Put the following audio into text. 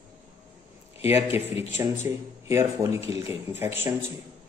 Hair के friction से, hair follicle के इन्फेक्शन से।